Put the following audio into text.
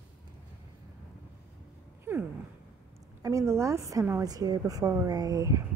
I mean, the last time I was here before I